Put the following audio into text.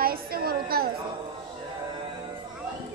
এসছে, ওর ওটাও আছে।